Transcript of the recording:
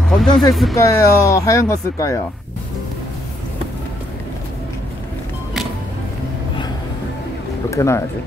검정색 쓸까요? 하얀 거 쓸까요? 이렇게 놔야지.